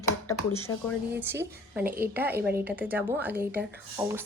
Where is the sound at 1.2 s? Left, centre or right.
Centre.